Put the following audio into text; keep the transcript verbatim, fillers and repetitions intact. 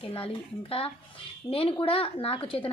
వెళ్ళాలి. ఇంకా నేను కూడా నాకు చేతన.